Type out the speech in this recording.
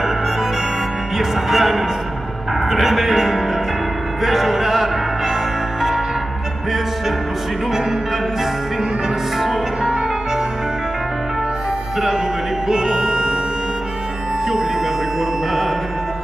Y esas ganas tremendas de llorar, esas nos inundan sin razón. Trago de licor que obliga a recordar.